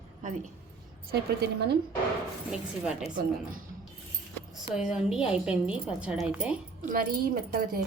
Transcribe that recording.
అది. సో ఇప్పుడు దీన్ని మనం మిక్సీ పట్టేసుకుందాం. సో ఇదండి, అయిపోయింది పచ్చడి అయితే. మరీ మెత్తగా.